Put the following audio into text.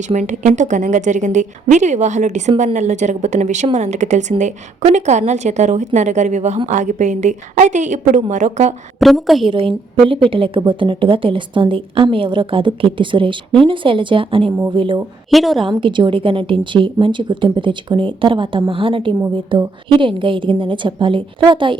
Engagement ఎంతో ఘనంగా జరిగింది. వీరి వివాహాలు డిసెంబర్ నెలలో జరగబోతున్న విషయం మనందరికీ తెలిసిందే. కొన్ని కారణాల చేత రోహిత్ నారా గారి వివాహం ఆగిపోయింది. అయితే ఇప్పుడు మరొక ప్రముఖ హీరోయిన్ పెళ్లిపీటలెక్కబోతున్నట్టుగా తెలుస్తోంది. ఆమె ఎవరో కాదు, కీర్తి సురేష్. నేను శైలజ అనే మూవీలో హీరో రామ్ కి జోడీగా నటించి మంచి గుర్తింపు తెచ్చుకుని తర్వాత మహానటి మూవీతో హీరోయిన్ గా ఎదిగిందనే చెప్పాలి. తర్వాత